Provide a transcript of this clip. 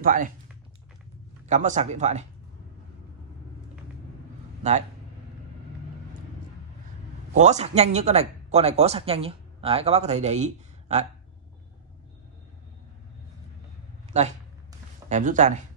Thoại này, cắm vào sạc điện thoại này. Đấy, có sạc nhanh nhé, con này có sạc nhanh nhé. Đấy, các bác có thể để ý. Đấy. Đây, em rút ra này.